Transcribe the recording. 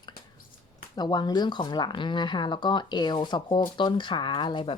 ระวังเรื่องของหลังนะคะ แล้วก็เอวสะโพกต้นขาอะไรแบบ